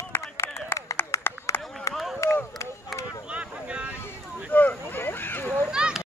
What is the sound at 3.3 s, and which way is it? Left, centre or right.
Boat, centre.